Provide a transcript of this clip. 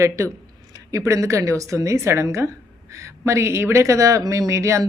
Threat ఇప్పుడు ఎందుకండి వస్తుంది సడన్గా? మరి ఈవిడే కదా మీ మీడియా.